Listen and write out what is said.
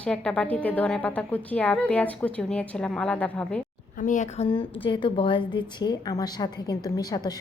একটা বাটিতে ধনে পাতা কুচি আর পেঁয়াজ কুচিও নিয়েছিলাম আলাদাভাবে। আমি এখন যেহেতু ভয়েস দিচ্ছি, আমার সাথে কিন্তু মিশা তো।